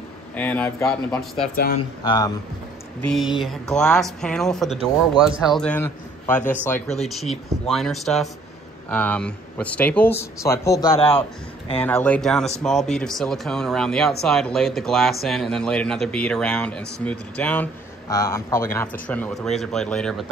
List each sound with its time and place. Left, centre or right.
0.4 s speech: centre
1.3 s speech: centre
3.0 s speech: centre
11.8 s speech: centre